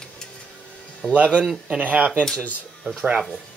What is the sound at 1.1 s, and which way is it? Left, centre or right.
Speech, right.